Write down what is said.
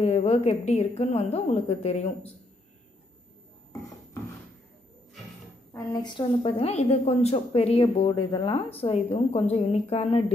Work எப்படி இருக்குன்னு வந்து உங்களுக்கு தெரியும். அண்ட் நெக்ஸ்ட் வந்து பார்த்திங்கன்னா இது கொஞ்சம் பெரிய போர்டு இதெல்லாம். ஸோ இதுவும் கொஞ்சம் யூனிக்கான.